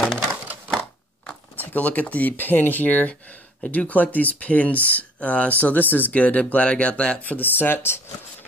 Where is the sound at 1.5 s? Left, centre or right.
Left.